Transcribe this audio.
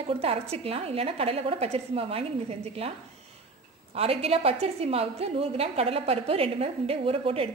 கொடுத்து அரைச்சிக்கலாம். இல்லைன்னா கடையில் கூட பச்சரிசி மாவு வாங்கி நீங்கள் செஞ்சுக்கலாம். 1/2 கிலோ பச்சரிசி மாவுக்கு 100 கிராம் கடலைப்பருப்பு 2 மணி நேரம் முன்னே ஊற போட்டு எடுத்து.